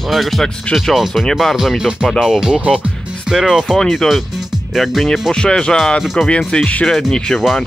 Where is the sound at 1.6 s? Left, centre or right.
Centre.